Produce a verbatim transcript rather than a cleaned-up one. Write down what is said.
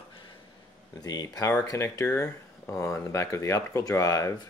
The power connector on the back of the optical drive.